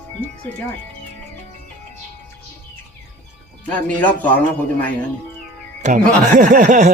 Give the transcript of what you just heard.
สุดยอด ถ้ามีรอบสองนะผมจะมาอีกนะนี่ ครับ